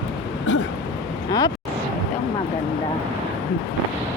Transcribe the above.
Up. Ito ang maganda.